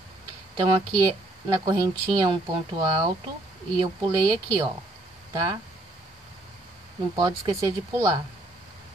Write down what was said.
Então, aqui na correntinha um ponto alto e eu pulei aqui, ó, tá? Não pode esquecer de pular.